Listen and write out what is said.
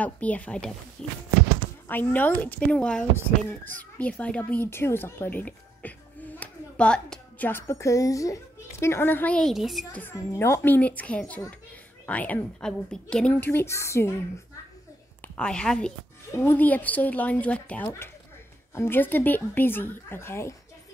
BFIW. I know it's been a while since BFIW 2 was uploaded, but just because it's been on a hiatus does not mean it's cancelled. I will be getting to it soon. I have all the episode lines worked out. I'm just a bit busy, okay?